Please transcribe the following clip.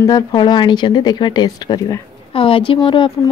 ସୁନ୍ଦର ଫଳ ଆଣିଛନ୍ତି, ଦେଖିବା ଟେଷ୍ଟ କରିବା। ଆଉ ଆଜି ମୋର ଆପଣ।